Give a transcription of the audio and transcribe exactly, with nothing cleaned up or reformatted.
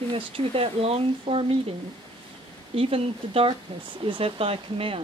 Us to that longed for meeting. Even the darkness is at thy command.